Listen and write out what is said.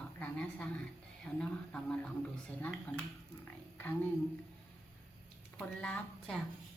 ล้างหน้าสะอาดแล้วเนาะเรามาลองดูเซรั่มกันใหม่ครั้งหนึ่ง ผลลัพธ์จาก